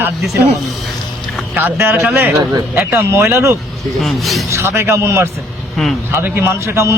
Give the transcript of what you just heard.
কাঁদ দিছিলাম আমি। কাঁদ দেওয়ার কালে একটা মহিলা লোক সাপে কামড় মারছে। সাপে কি মানুষের কামড়?